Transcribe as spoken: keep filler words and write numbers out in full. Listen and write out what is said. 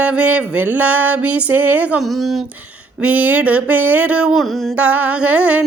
வெள்ளாபிஷேகம் வீடு பேறு உண்டாக.